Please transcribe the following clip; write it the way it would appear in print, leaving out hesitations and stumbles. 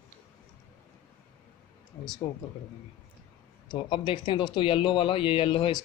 और इसको ऊपर कर देंगे। तो अब देखते हैं दोस्तों येलो वाला, ये येलो है, इसको।